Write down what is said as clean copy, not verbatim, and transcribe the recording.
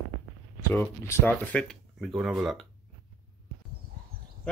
So we start the fit, we go and have a look.